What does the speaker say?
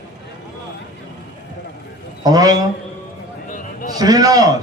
Hello Srinu.